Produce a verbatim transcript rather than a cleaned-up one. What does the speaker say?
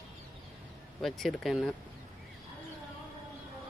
வச்சுருக்கேன்னு.